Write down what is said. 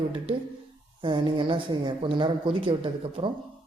விட்டுட்டு நீங்கள் என்ன செய்யுங்க, கொஞ்ச நேரம் கொதிக்க விட்டதுக்கப்புறம்.